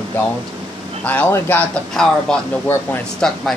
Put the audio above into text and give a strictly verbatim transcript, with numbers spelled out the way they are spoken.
Don't. I only got the power button to work when I stuck my